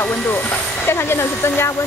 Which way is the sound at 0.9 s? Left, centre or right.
Left.